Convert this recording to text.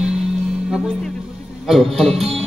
Hello, hello.